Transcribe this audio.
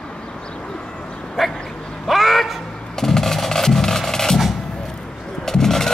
Weg! March!